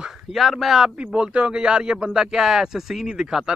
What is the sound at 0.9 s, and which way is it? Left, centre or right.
A man's voice, right.